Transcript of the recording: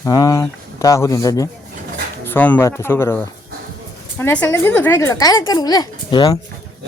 હા, ત્યાં સુધી રજા, સોમવારથી શુક્રવાર. લેસન લઈ દીધું રેગ્યુલર કાલે કરવું લે. એમ.